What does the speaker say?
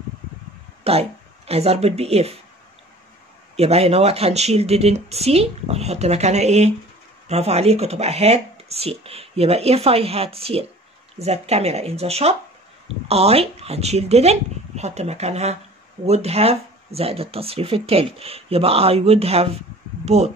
طيب، عايز اربط ب if، يبقى هنا وقت هنشيل didn't see ونحط مكانها إيه؟ برافو عليكم، تبقى had seen. يبقى if I had seen that camera in the shop، I هنشيل didn't نحط مكانها would have زائد التصريف الثالث، يبقى I would have bought.